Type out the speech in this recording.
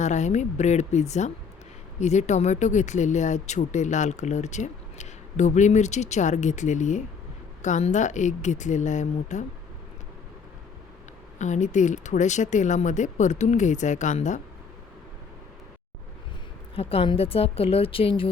आहे मी bread pizza. इथे tomato घेतलेले आहेत छोटे लाल कलरचे, ढोबळी मिरची 4 घेतलेली आहे, कांदा 1 घेतलेला आहे मोठा आणि तेल थोड्याशा तेलामध्ये परतून घ्यायचा आहे कांदा. हा कांद्याचा कलर चेंज.